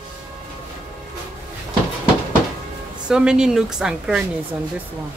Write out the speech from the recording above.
So many nooks and crannies on this one.